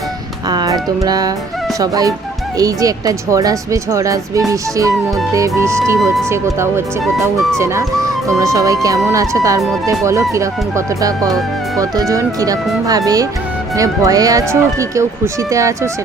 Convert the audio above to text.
আর তোমরা সবাই এই যে একটা ঝড় আসবে ঝড় আসবে, বৃষ্টির মধ্যে বৃষ্টি হচ্ছে, কোথাও হচ্ছে কোথাও হচ্ছে না, তোমরা সবাই কেমন আছো তার মধ্যে বলো, কীরকম কতটা কতজন কীরকমভাবে মানে ভয়ে আছো কি কেউ খুশিতে আছো।